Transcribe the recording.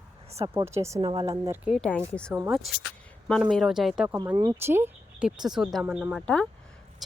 Support చేస్తున్న వాళ్ళందరికీ thank you so much. మనం ఈరోజు అయితే ఒక మంచి టిప్స్ చూద్దామన్నమాట.